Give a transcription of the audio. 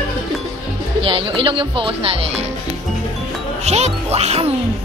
Yan, yung ilong yung focus natin. Shit! Wow!